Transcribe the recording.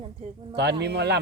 นั่นถือมัน ตอนมีหมอลำ